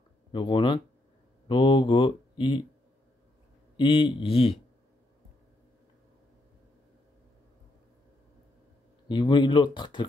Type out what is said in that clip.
요거는 로그 2, 2, 2 2분의 1로 탁 될.